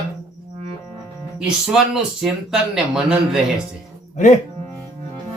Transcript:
ઈશ્વરનું ચિંતન ને મનન રહે છે. અરે.